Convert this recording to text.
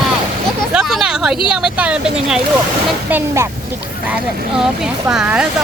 นี่คือ ลักษณะหอยที่ยังไม่ตายมันเป็นยังไงลูก มันเป็นแบบปิดฝาแบบนี้ อ๋อปิดฝาแล้ว